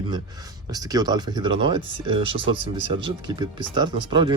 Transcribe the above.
Ось такий от Альфа Гідраноїд 670G, такий під старт. Насправді.